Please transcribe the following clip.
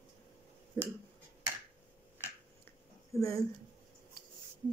And then.